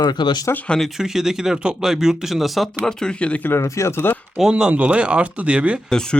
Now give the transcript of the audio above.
Arkadaşlar. Hani Türkiye'dekiler toplayıp yurt dışında sattılar. Türkiye'dekilerin fiyatı da ondan dolayı arttı diye bir